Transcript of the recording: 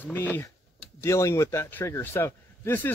Me dealing with that trigger. So this is